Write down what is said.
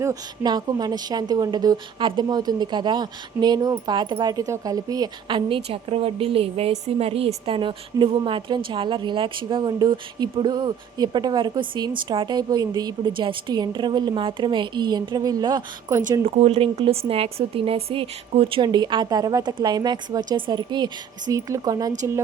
నాకు మనశ్శాంతి ఉండదు. అర్థమవుతుంది కదా? నేను పాత వాటితో కలిపి అన్నీ చక్రవడ్డీలు వేసి మరీ ఇస్తాను. నువ్వు మాత్రం చాలా రిలాక్స్గా ఉండు. ఇప్పుడు ఇప్పటి వరకు సీన్ స్టార్ట్ అయిపోయింది. ఇప్పుడు జస్ట్ ఇంటర్వెల్ మాత్రమే. ఈ ఇంటర్వెల్లో కొంచెం కూల్ డ్రింక్లు, స్నాక్స్ తినేసి కూర్చోండి. ఆ తర్వాత క్లైమాక్స్ వచ్చేసరికి సీట్లు కొనంచుల్లో.